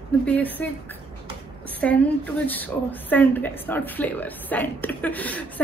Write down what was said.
The basic scent, which, oh, scent guys, not flavor, scent.